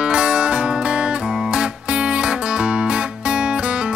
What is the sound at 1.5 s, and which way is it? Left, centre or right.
Music, right.